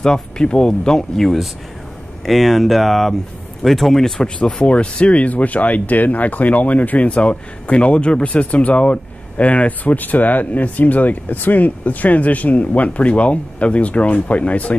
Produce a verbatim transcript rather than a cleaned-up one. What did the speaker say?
Stuff people don't use. And um, they told me to switch to the Flora series, which I did. I cleaned all my nutrients out, cleaned all the dripper systems out, and I switched to that, and it seems like it seemed, the transition went pretty well. Everything's growing quite nicely.